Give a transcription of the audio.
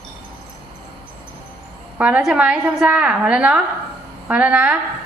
พอแล้วใช่ไหมซัมซ่าพอแล้วเนาะพอแล้วนะ